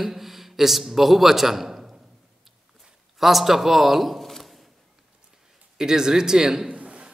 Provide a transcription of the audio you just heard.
Is Bahuvachan. First of all, it is written.